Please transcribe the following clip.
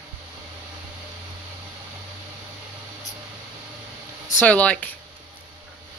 So, like,